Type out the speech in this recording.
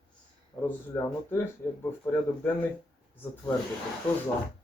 Розглянути, якби в порядок денний затвердити. Хто за?